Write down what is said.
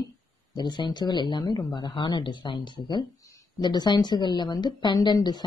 இந்த டிசைன்ஸுகள் எல்லாமே ரொம்ப அழகான டிசைன்ஸுகள். இந்த டிசைன்ஸுகளில் வந்து பெண்டன் டிசைன்.